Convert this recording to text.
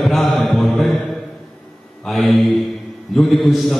Pravne borbe, a i ljudi koji su nam